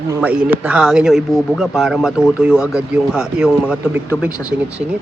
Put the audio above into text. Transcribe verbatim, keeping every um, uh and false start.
Mainit na hangin yung ibubuga para matutuyo agad yung, ha- yung mga tubig-tubig sa singit-singit.